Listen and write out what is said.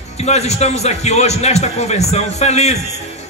Que nós estamos aqui hoje nesta convenção felizes.